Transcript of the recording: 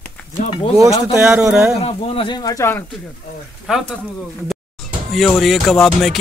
गोश्त तैयार हो रहा है। ये हो रही है कबाब मेकिंग।